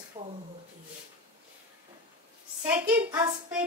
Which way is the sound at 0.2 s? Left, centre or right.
Right.